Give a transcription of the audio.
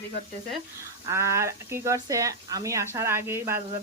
করতেছে। আর কি করছে, আমি আসার আগেই বাজার।